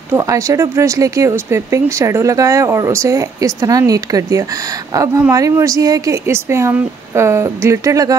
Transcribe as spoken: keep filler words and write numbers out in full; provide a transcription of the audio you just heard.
तो eye shadow brush लेके उस पर पिंक शेडो लगाया और उसे इस तरह नीट कर दिया। अब हमारी मर्ज़ी है कि इस पर हम ग्लिटर लगा।